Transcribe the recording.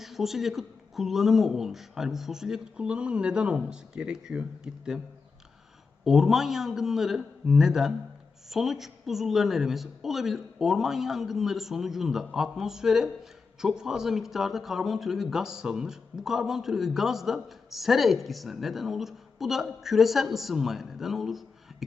Fosil yakıt kullanımı olmuş. Hani bu fosil yakıt kullanımı neden olması gerekiyor? Gitti. Orman yangınları neden? Sonuç buzulların erimesi olabilir. Orman yangınları sonucunda atmosfere çok fazla miktarda karbon türevi gaz salınır. Bu karbon türevi gaz da sera etkisine neden olur. Bu da küresel ısınmaya neden olur.